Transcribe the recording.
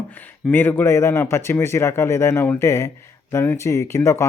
మీరు కూడా ఏదైనా పచ్చిమిర్చి రకాలు ఏదైనా ఉంటే దాని నుంచి కింద.